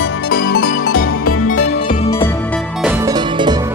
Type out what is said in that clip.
(no speech)